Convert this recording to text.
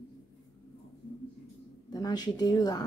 Then as you do that,